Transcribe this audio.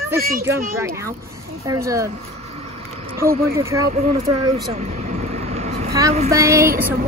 Fishing junk right now. There's a whole bunch of trout. We're gonna throw some paddle bait, some